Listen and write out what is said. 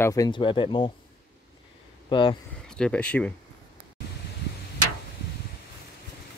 Into it a bit more, but let's do a bit of shooting.